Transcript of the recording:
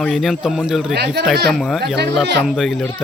ನಾವು ಏನೇನು ತೊಂಬಂದಿಲ್ರಿ gift item ಎಲ್ಲ ತಂದು ಇಲ್ಲಿ ಇಡ್ತಾರೆ.